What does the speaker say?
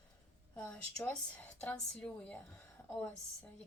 Щось транслює. Ось.